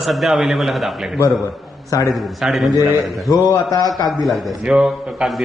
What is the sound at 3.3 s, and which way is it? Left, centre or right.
Speech, left.